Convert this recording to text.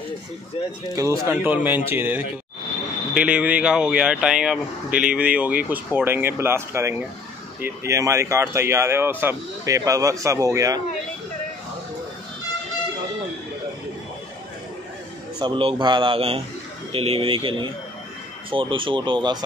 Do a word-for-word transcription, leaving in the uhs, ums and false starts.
Cruise control main चीज़ है। Delivery का हो गया है टाइम, अब डिलीवरी होगी, कुछ फोड़ेंगे, ब्लास्ट करेंगे। ये, ये हमारी कार तैयार है और सब पेपर वर्क सब हो गया, सब लोग बाहर आ गए हैं डिलीवरी के लिए। फ़ोटो शूट होगा।